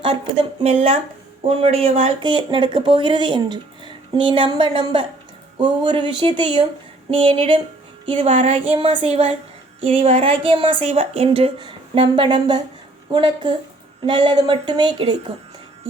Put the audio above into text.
அற்புதம் எல்லாம் உன்னுடைய வாழ்க்கையில் நடக்கப் போகிறது என்று நீ நம்ப நம்ப ஒவ்வொரு விஷயத்தையும் நீ என்னிடம் இது வாராகியம்மா செய்வாள், இதை வாராகியம்மா செய்வாள் என்று நம்ப நம்ப உனக்கு நல்லது மட்டுமே கிடைக்கும்.